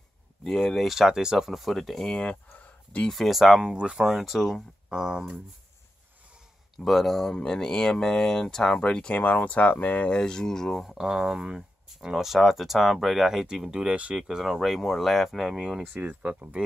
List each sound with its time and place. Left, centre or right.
0.4 s speech: centre
0.8 s speech: centre
1.5 s speech: centre
1.8 s speech: centre
3.6 s speech: right
3.9 s speech: centre
4.8 s speech: centre
6.8 s speech: centre; by 10.0 s left
10.0 s speech: centre
11.0 s speech: centre
13.9 s speech: right
14.2 s speech: centre
15.9 s speech: right